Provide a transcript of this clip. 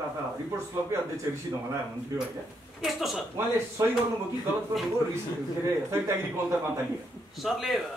Reporters क्लबकै अध्यक्ष ऋषि धमला हुनुहुन्थ्यो होइन। यस्तो छ, उहाँले सही गर्नुभयो कि गलत गर्नुभयो ऋषि के अरे सरिता गिरीको अन्तर्वार्ता लिएर? सरले।